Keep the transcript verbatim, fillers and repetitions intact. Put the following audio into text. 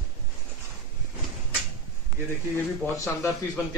ये देखिए, ये भी बहुत शानदार पीस बन के।